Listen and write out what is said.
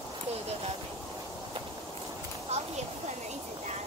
对对，来。保也不可能一直打。